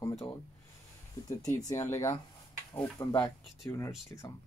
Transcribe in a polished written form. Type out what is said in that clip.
Kommer inte ihåg. Lite tidsenliga. Open back tuners liksom.